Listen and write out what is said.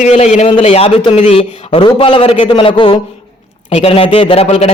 8,859 రూపాయల వరకు అయితే మనకు ఇక్కడనైతే ధర పలకడం.